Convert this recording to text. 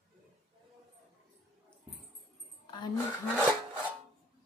आणि हा.